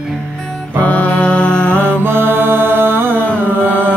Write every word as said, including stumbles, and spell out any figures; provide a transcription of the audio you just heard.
আমার।